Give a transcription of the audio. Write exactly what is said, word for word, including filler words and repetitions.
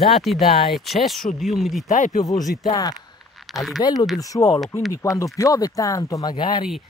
Dati da eccesso di umidità e piovosità a livello del suolo, quindi quando piove tanto magari.